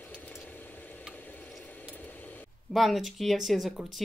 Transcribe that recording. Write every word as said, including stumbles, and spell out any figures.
Баночки я все закрутила.